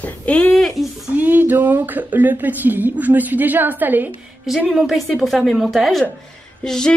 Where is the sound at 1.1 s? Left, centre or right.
Right.